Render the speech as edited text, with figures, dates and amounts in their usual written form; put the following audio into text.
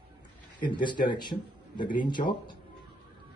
In this direction, the green chalk.